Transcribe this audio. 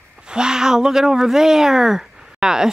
Wow, look at over there.